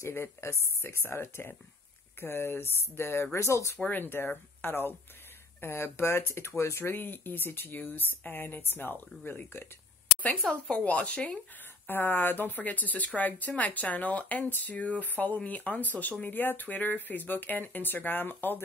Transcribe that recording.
Give it a 6 out of 10 because the results weren't there at all. But it was really easy to use and it smelled really good. Thanks all for watching. Don't forget to subscribe to my channel and to follow me on social media, Twitter, Facebook, and Instagram. All the